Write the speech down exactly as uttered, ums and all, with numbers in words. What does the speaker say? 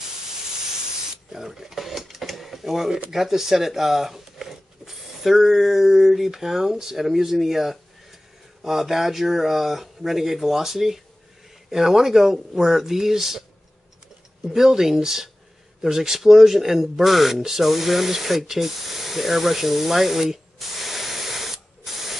Yeah, there we go. And we got this set at uh, thirty pounds, and I'm using the uh, uh, Badger uh, Renegade Velocity. And I want to go where these buildings, there's explosion and burn. So I'm just going to take the airbrush and lightly.